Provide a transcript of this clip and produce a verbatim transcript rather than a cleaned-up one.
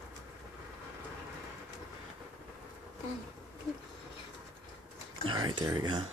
All right, there we go.